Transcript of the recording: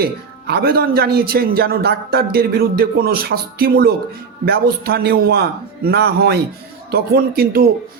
আবেদন জানিয়েছেন যেন ডাক্তারদের বিরুদ্ধে কোনো শাস্তিমূলক ব্যবস্থা নেওয়া না হয়। তখন কিন্তু।